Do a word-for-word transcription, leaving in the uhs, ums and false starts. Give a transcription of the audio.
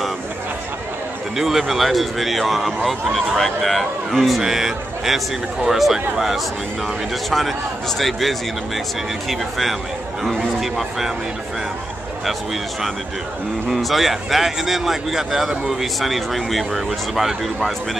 Um, the new Living Legends video, I'm hoping to direct that, you know what I'm saying? And sing the chorus like the last one, you know what I mean? Just trying to just stay busy in the mix and, and keep it family, you know what I mean? Just keep my family in the family. That's what we just trying to do. Mm-hmm. So yeah, that, and then like we got the other movie, Sunny Dreamweaver, which is about a dude who buys Ben